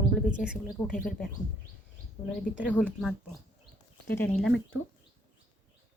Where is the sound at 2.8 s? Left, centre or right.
Centre.